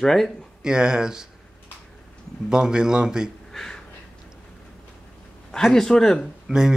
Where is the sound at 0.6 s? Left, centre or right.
Centre.